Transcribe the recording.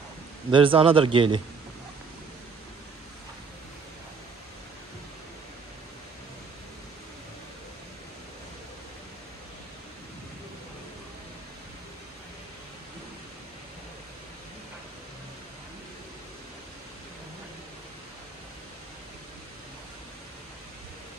There is another galley.